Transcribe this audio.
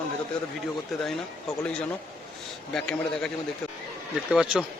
ভেতর থেকে তো ভিডিও করতে দেয় না, সকলেই জানো। ব্যাক ক্যামেরা দেখাচ্ছি, দেখতে দেখতে পাচ্ছ।